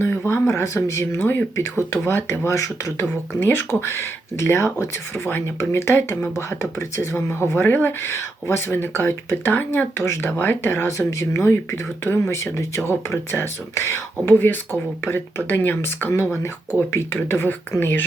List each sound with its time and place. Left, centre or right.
0.3 s speech: left
3.4 s speech: left
14.3 s speech: left